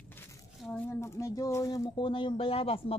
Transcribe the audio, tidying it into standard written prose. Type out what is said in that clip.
Ayan, medyo yumuko na yung bayabas.